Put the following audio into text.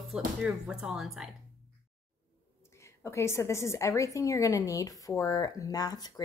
Flip through of what's all inside. Okay, so this is everything you're gonna need for math.